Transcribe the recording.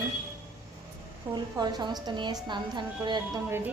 ফুল ফল সমস্ত নিয়ে স্নান ধান করে একদম রেডি।